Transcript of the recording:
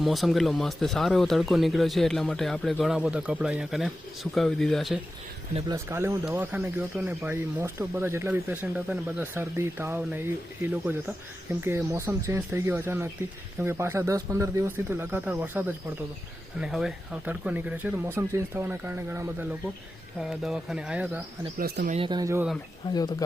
મોસમ કેટલો મસ્ત છે, સારો એવો તડકો નીકળ્યો છે, એટલા માટે આપણે ઘણા બધા કપડાં અહીંયા કને સુકાવી દીધા છે. અને પ્લસ કાલે હું દવાખાને ગયો હતો ને ભાઈ, મોસ્ટ ઓફ બધા જેટલા બી પેશન્ટ હતા ને બધા શરદી, તાવ ને એ લોકો જ હતા, કેમ કે મોસમ ચેન્જ થઈ ગયો અચાનકથી. કેમ કે પાછા 10-15 દિવસથી તો લગાતાર વરસાદ જ પડતો હતો અને હવે આ તડકો નીકળે છે, તો મોસમ ચેન્જ થવાના કારણે ઘણા બધા લોકો દવાખાને આવ્યા હતા. અને પ્લસ તમે અહીંયા કને જુઓ, તમે આ જુઓ તો.